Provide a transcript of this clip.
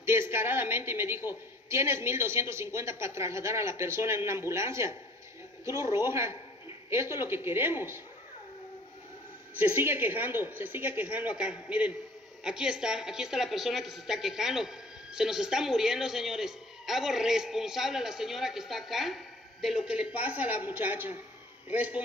Descaradamente, y me dijo, tienes 1,250 para trasladar a la persona en una ambulancia. Cruz Roja, esto es lo que queremos. Se sigue quejando, se sigue quejando acá. Miren, aquí está la persona que se está quejando. Se nos está muriendo, señores. Hago responsable a la señora que está acá de lo que le pasa a la muchacha.